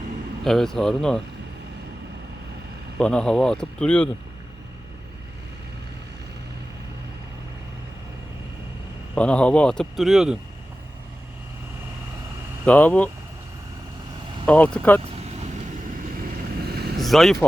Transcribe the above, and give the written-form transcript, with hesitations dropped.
Evet Harun Ağa. Bana hava atıp duruyordun. Bana hava atıp duruyordun. Daha bu 6 kat zayıf.